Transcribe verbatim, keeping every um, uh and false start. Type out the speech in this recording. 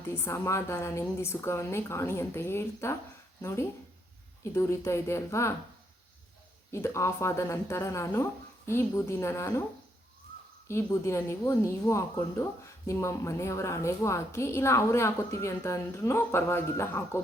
ಸಮಾಧಾನ, ನೆಮ್ಮದಿ, ಸುಖವನ್ನೇ ಕಾಣಿ ಅಂತ ಹೇಳ್ತಾ ನೋಡಿ, ಇದು ಉರಿತಾ ಇದೆ ಅಲ್ವಾ? ಇದು ಆಫ್ ಆದ ನಂತರ ನಾನು ಈ ಬೂದಿನ ನಾನು ಈ ಬೂದಿನ ನೀವು ನೀವು ಹಾಕ್ಕೊಂಡು ನಿಮ್ಮ ಮನೆಯವರ ಹಣೆಗೂ ಹಾಕಿ, ಇಲ್ಲ ಅವರೇ ಹಾಕೋತೀವಿ ಅಂತ ಅಂದ್ರೂ ಪರವಾಗಿಲ್ಲ, ಹಾಕೋ.